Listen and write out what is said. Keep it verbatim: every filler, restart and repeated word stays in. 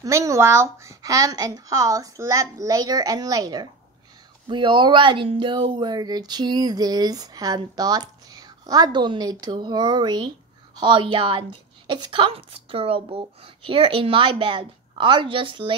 Meanwhile, Ham and Haw slept later and later. We already know where the cheese is, Ham thought. I don't need to hurry. Haw yawned. It's comfortable here in my bed. I'll just lay.